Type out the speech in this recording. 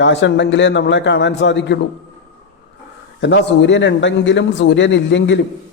പ്രകാശം ഉണ്ടെങ്കിലേ നമ്മളെ കാണാൻ സാധിക്കുള്ളൂ. എന്നാൽ സൂര്യനുണ്ടെങ്കിലും സൂര്യനില്ലെങ്കിലും.